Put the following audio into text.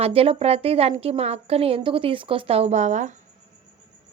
మధ్యలో ప్రతి దానికి మా అక్కని ఎందుకు తీసుకొస్తావు బావా?